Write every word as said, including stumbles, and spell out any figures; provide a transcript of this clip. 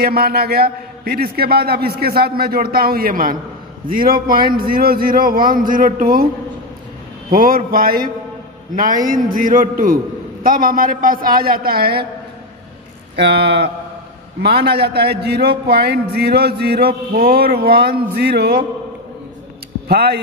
ये मान आ गया। फिर इसके बाद अब इसके साथ मैं जोड़ता हूं ये मान zero point zero zero one zero two four five nine zero two, तब हमारे पास आ जाता है आ, मान आ जाता है zero point zero zero four one zero five.